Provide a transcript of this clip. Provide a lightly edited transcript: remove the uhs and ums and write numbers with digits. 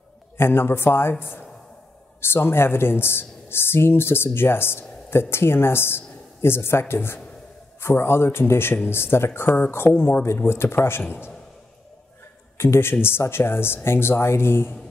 And number five, some evidence seems to suggest that TMS is effective for other conditions that occur comorbid with depression. Conditions such as anxiety,